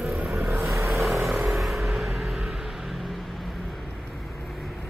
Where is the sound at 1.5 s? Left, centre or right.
Centre.